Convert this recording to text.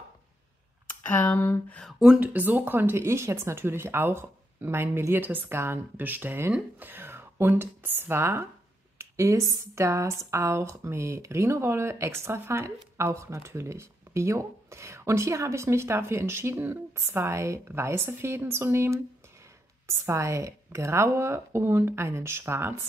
Und so konnte ich jetzt natürlich auch mein meliertes Garn bestellen. Und zwar ist das auch Merino-Wolle extra fein, auch natürlich Bio. Und hier habe ich mich dafür entschieden, zwei weiße Fäden zu nehmen, zwei graue und einen schwarzen.